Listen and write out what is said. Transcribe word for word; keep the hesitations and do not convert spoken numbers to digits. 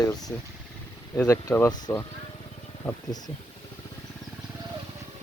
করছে। এই যে একটা বাচ্চা হাঁটতেছে।